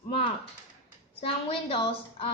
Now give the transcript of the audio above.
Mark. Some windows are.